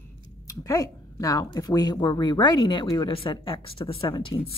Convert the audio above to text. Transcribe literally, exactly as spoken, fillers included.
Okay, now if we were rewriting it, we would have said x to the seventeen.